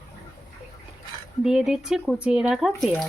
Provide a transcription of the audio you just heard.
দিয়ে দিচ্ছি কুচিয়ে রাখা পেঁয়াজ।